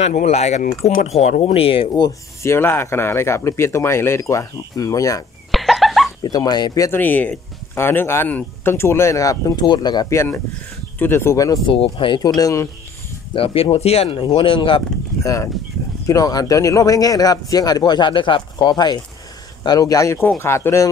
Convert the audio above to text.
งานผมมันหลายกัน คุ้มมาถอดผมนี่ โอ้ เสียเวลาขนาดเลยครับ เลยเปลี่ยนตัวใหม่เลยดีกว่า บ่ยาก เปลี่ยนตัวใหม่ เปลี่ยนตัวนี้หนึ่งอัน ทั้งชุดเลยนะครับ ทั้งชุด แล้วก็เปลี่ยนชุดสูบให้รถสูบให้ชุดหนึ่ง แล้วก็เปลี่ยนหัวเทียนให้หัวหนึ่งครับ พี่น้อง อาจจะนี่ลมแฮงๆ นะครับ เสียงอาจจะบ่ค่อยชัดเด้อครับ ขออภัย ลูกยางยึดโครงขาดตัวหนึ่ง